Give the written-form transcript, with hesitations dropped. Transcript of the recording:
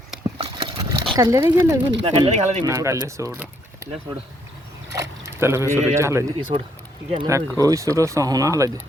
কাল্লে গেল। না, কাল্লে খালা দিবি। না, কাল্লে ছোট। তাহলে ছোট হালাই দে। না, কই ছোট সহনা হালাই দে।